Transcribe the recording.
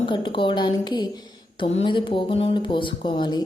కట్టుకోవడానికి 9 పోగునూళ్ళు పోసుకోవాలి.